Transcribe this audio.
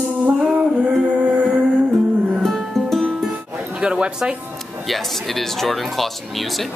Louder. You got a website? Yes, it is Jordan Clausen Music.